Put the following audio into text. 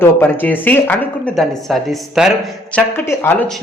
పనిచేసి అనుకున్న దాన్ని సాధిస్తారు. చక్కటి ఆలోచన.